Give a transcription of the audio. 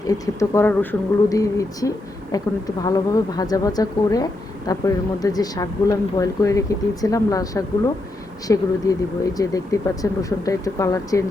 এই থেতো করা রসুনগুলো দিয়ে দিচ্ছি। এখন একটু ভালোভাবে ভাজা ভাজা করে তারপর এর মধ্যে যে শাকগুলো আমি বয়েল করে রেখে দিয়েছিলাম, লাল শাকগুলো, সেগুলো দিয়ে দিব। এই যে দেখতেই পাচ্ছেন রসুনটা একটু কালার চেঞ্জ।